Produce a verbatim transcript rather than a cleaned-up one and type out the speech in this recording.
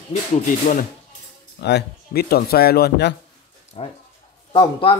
Mít tụt thịt luôn này. Đây, mít tròn xoe luôn nhá. Đấy. Tổng toàn.